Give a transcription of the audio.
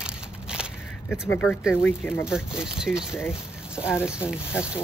It's my birthday weekend. My birthday's Tuesday, so Addison has to